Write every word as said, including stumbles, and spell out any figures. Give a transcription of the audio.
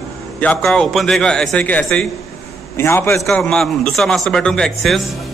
ये आपका ओपन रहेगा ऐसे ही के ऐसे ही। यहाँ पर इसका मा-, दूसरा मास्टर बेडरूम का एक्सेस।